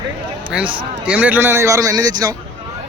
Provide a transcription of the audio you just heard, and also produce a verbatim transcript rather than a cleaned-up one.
Friends, ఏం రేట్లు ఉన్నాయన్నా? ఈ వారం ఎన్ని తెచ్చినావు?